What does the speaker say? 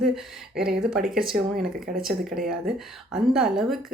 வேறு எது படிக்கிறச்சவும் எனக்கு கிடைச்சது கிடையாது. அந்த அளவுக்கு.